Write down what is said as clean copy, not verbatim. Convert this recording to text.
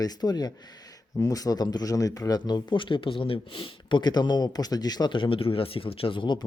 Історія. Мусила там дружина відправляти нову пошту, я позвонив. Поки та нова пошта дійшла, то вже ми другий раз їхали через Голоб.